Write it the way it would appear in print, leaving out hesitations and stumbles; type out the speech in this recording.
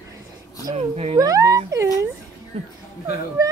Not paying that bill? No.